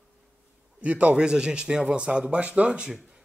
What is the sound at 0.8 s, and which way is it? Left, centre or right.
Speech, right.